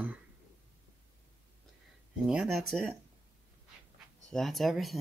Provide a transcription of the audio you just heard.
And yeah, that's it. So that's everything.